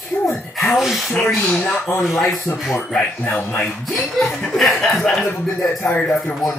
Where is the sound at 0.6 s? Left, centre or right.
Centre.